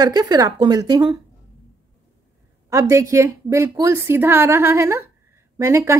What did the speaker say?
करके फिर आपको मिलती हूँ। अब देखिए बिल्कुल सीधा आ रहा है ना, मैंने कहीं।